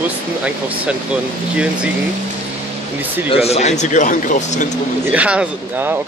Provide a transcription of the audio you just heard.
Größten Einkaufszentren hier in Siegen, in die City Das ist das Galerie. einzige Einkaufszentrum. Ja, okay.